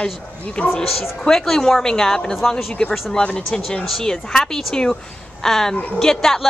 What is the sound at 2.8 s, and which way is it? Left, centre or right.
A woman's voice, left.